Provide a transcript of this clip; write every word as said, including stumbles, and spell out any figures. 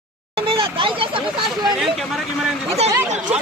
మీద దయచేసి ఒకసారి చూడండి. Camera camera. ఇదే.